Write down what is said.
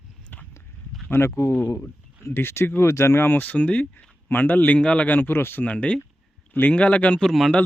మనకు డిస్టిక్ జనగాం వస్తుంది, మండల్ లింగాల ఘన్పూర్ వస్తుందండి. లింగాల ఘన్పూర్ మండల్.